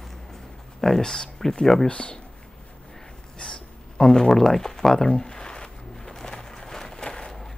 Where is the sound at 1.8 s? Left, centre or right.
Left.